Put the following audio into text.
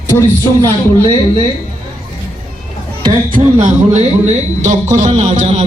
পরিশ্রম না করলে, ট্যাক্টফুল না হলে, দক্ষতা না জানা।